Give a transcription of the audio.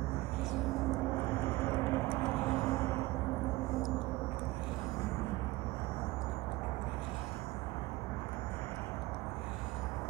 (no speech)